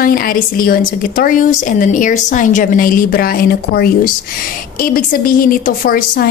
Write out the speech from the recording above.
Aries, Leo, and Sagittarius, and then air sign, Gemini, Libra, and Aquarius. Ibig sabihin nito, for sign.